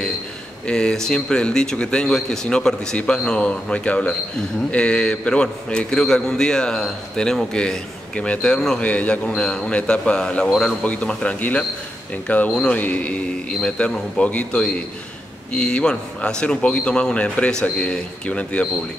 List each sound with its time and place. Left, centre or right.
0.7 s speech: centre